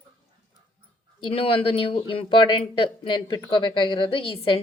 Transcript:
ಇನ್ನೂ ಒಂದು ನೀವು ಇಂಪಾರ್ಟೆಂಟ್ ನೆನ್ಪಿಟ್ಕೋಬೇಕಾಗಿರೋದು ಈ.